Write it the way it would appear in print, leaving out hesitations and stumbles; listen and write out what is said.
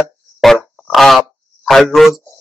और आप हर रोज।